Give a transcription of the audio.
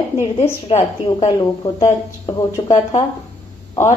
निर्दिष्ट जातियों का लोप हो चुका था और।